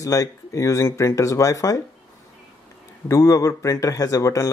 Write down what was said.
Like using printer's Wi-Fi. Do our printer has a button?